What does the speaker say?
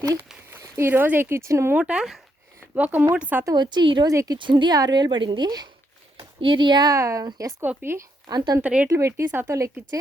ఈరోజు ఎక్కించిన మూట, ఒక మూట సత వచ్చి ఈరోజు ఎక్కించింది 6,000 పడింది. యూరియా ఎస్కోపి అంతంత రేట్లు పెట్టి సతలు ఎక్కించే.